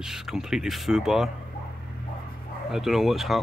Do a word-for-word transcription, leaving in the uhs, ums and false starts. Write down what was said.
It's completely foobar. I don't know what's happening.